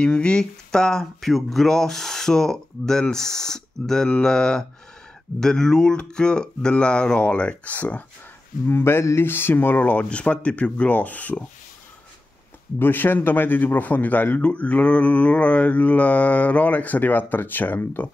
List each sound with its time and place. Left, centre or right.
0.0 s speech: centre
8.6 s a man's voice: left
12.7 s a man's voice: left